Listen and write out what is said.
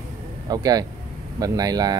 Ok, bình này là.